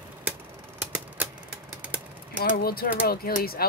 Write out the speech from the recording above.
Or will Turbo Achilles